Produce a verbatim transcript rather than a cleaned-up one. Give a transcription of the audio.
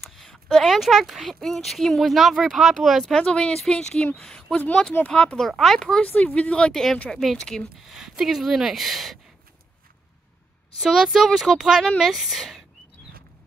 The Amtrak paint scheme was not very popular, as Pennsylvania's paint scheme was much more popular. I personally really like the Amtrak paint scheme. I think it's really nice. So that silver is called Platinum Mist.